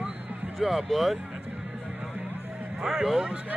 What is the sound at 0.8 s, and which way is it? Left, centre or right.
Speech, centre.